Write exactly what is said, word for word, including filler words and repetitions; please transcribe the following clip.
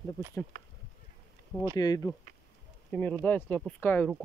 Допустим, вот я иду, к примеру, да, если опускаю руку.